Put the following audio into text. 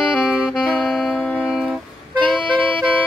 (no speech)